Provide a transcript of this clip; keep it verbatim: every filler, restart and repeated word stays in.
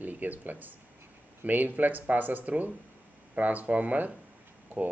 Leakage flux. Main flux passes through transformer core.